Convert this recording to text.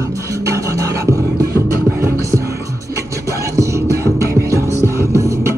나만 알아볼 특별한 그 star. 특별한 지금 baby don't stop.